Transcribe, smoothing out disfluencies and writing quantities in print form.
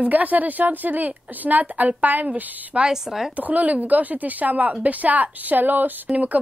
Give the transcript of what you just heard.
המפגש הראשון שלי, שנת 2017, תוכלו לפגוש אותי שמה בשעה 3. אני מקווה.